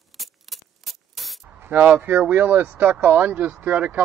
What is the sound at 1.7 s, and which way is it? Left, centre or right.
Speech, right.